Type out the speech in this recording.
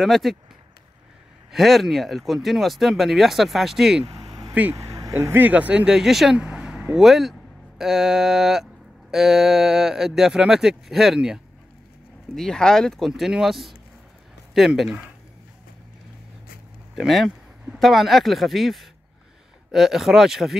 Diaphragmatic hernia. ال continuous tympany بيحصل في حاجتين، في ال vagus indigestion وال ال diaphragmatic hernia. دي حالة continuous tympany. تمام. طبعا اكل خفيف، إخراج خفيف.